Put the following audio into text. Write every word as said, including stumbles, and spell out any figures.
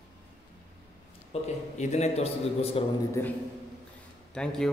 Okay, ಇದನ್ನೇ ತೋರಿಸೋದಕ್ಕೋಸ್ಕರ ಬಂದಿದ್ದೆ. Thank you.